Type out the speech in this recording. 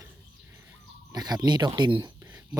นะครับ นี่ดอกดิน